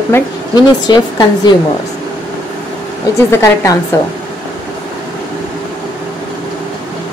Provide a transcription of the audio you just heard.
Ministry of Consumers. Which is the correct answer?